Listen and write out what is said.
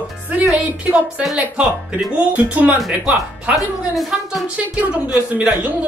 3way pickup selector, 그리고 두툼한 neck과 body 무게는 3.7kg 정도였습니다. 이 정도.